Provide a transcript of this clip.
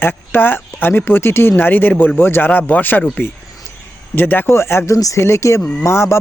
একটা আমি প্রতিটি নারীদের বলবো যারা বর্ষারূপী, যে দেখো একজন ছেলেকে মা বাবা।